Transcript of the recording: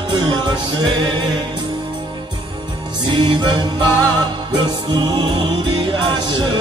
Überstehen. Siebenmal wirst du die Asche.